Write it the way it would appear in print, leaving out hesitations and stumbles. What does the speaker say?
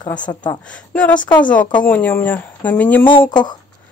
Красота. Ну, я рассказывала, колония у меня на минималках.